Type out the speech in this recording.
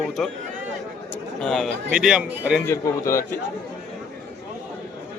কবুতর, মিডিয়াম রেঞ্জের কবুতর আর কি।